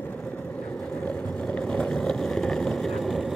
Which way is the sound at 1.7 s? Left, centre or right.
Centre.